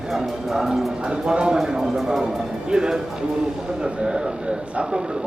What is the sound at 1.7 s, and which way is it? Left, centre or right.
Speech, centre.